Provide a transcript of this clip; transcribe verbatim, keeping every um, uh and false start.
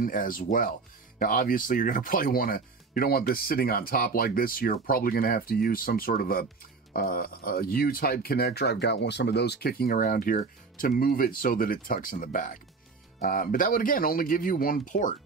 As well. Now, obviously, you're gonna probably wanna, you don't want this sitting on top like this. You're probably gonna have to use some sort of a, uh, a U-type connector. I've got one, some of those kicking around here to move it so that it tucks in the back. Uh, but that would, again, only give you one port.